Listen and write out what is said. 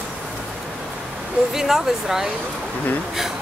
Ну, війна в Ізраїлі.